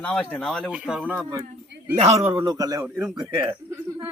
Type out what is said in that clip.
নামাজ না, নামালে উঠতে পারবো না, লেহর মারবো নৌকা, লেহর এরকম করে।